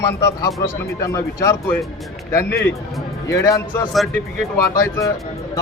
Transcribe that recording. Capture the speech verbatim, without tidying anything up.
मानतात हा प्रश्न मी त्यांना विचारतोय. त्यांनी येड्यांचं सर्टिफिकेट वाटायचं.